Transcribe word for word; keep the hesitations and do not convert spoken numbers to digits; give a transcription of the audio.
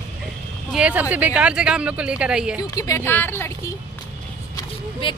ये सबसे बेकार जगह हम लोग को लेकर आई है, क्योंकि बेकार लड़की।